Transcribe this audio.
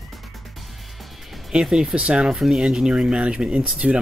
Anthony Fasano from the Engineering Management Institute.